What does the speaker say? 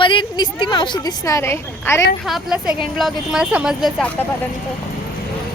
मध्ये निस्ती मावशी दिसणार आहे. अरे, हा आपला सेकंड ब्लॉग आहे, तुम्हाला समजलंच आहे आतापर्यंत.